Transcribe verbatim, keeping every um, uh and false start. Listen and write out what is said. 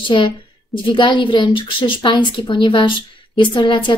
Dźwigali wręcz krzyż pański, ponieważ jest to relacja.